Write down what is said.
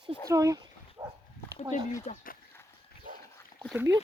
Сестрою. Коти б'ються. Коти б'ють.